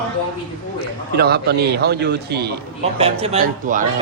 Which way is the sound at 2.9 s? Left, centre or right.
Centre.